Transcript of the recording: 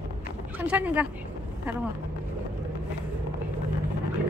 천천히 가, 다롱아.